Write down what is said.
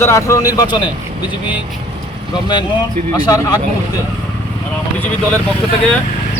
2018 নির্বাচনে BJP government আসার আগ মুহূর্তে বিজেপি দলের পক্ষ থেকে।